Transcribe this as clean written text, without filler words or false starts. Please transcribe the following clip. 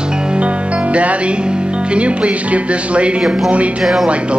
Daddy, can you please give this lady a ponytail like the